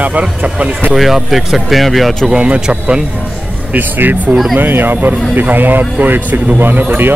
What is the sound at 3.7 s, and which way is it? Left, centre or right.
Speech, right.